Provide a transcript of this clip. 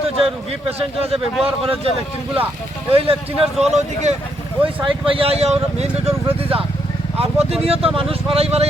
যে রুগী পেশেন্টরা যে ব্যবহার করে যে লেট্রিনগুলা, ওই লেট্রিনের জল ওইদিকে ওই সাইড পাইয়া ইয়া মেইন রোডের উপরে দিয়ে যায়। আর প্রতিনিয়ত মানুষ পাড়াই পাড়াই।